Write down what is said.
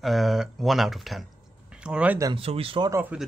1 out of 10. Alright then, so we start off with the